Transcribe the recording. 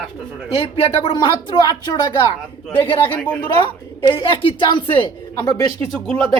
এই পেয়ারটা পড়বে মাত্র 800 টাকা। দেখে রাখেন বন্ধুরা, এই একই চান্সে আমরা বেশ কিছু গুল্লা।